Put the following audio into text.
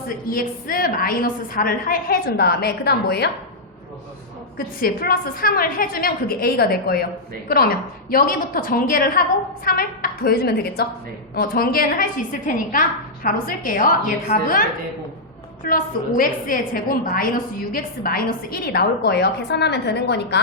2x 마이너스 4를 해준 다음에 그 다음 뭐예요? 그치, 플러스 3을 해주면 그게 a가 될 거예요. 네. 그러면 여기부터 전개를 하고 3을 딱 더해주면 되겠죠? 네. 전개는 할 수 있을 테니까 바로 쓸게요. 얘 답은 세제곱 플러스 5x의 제곱 마이너스 6x 마이너스 1이 나올 거예요. 계산하면 되는 거니까.